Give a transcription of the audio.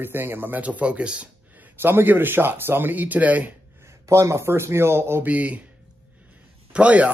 Everything and my mental focus. So I'm gonna give it a shot. So I'm gonna eat today. Probably my first meal will be probably a